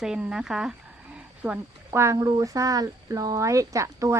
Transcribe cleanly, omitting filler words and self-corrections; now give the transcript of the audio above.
ซนนะคะ ส่วนกวางลูซ่า100จะตัว